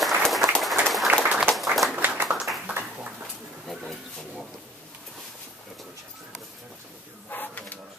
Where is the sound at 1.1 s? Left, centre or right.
Right.